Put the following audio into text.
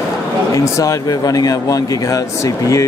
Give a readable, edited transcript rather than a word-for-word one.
Inside we're running a 1 GHz CPU.